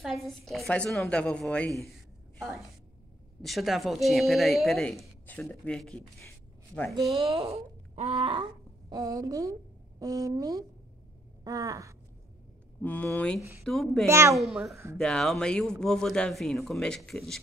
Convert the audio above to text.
Faz o nome da vovó aí. Olha. Deixa eu dar uma voltinha, peraí, peraí. Deixa eu ver aqui. Vai. Dalma. Muito bem. Dalma. Dalma. E o vovô Davino, como é que